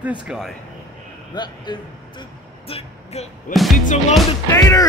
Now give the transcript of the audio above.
This guy. That is. Let's eat some loaded taters!